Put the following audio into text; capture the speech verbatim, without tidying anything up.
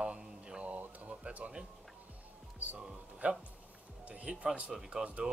Your thermal pads on it, so to help the heat transfer, because though.